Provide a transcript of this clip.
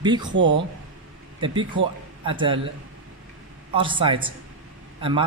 Big hole, the big hole at the outside, and